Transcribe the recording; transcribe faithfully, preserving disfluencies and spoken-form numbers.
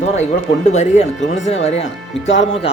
എന്താ പറയുക, ഇവിടെ കൊണ്ടുവരികയാണ്, ക്രിമിനൽസിനെ വരികയാണ്. മിക്കവാറും നമുക്ക്.